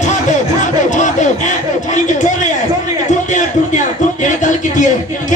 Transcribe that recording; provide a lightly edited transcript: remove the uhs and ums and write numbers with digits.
اٹھا کے انج ٹر رہیا ہے، ٹردیاں ٹردیاں جیہڑی گل کیتی ہے۔